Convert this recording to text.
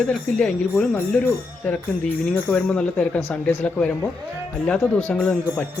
തിരക്കില്ല എങ്കിൽ പോലും നല്ലൊരു തിരക്കുണ്ട്. ഈവനിങ് ഒക്കെ വരുമ്പോൾ നല്ല തിരക്കാണ്. സൺഡേസിലൊക്കെ വരുമ്പോൾ. അല്ലാത്ത ദിവസങ്ങളിൽ നിങ്ങൾക്ക് പറ്റും.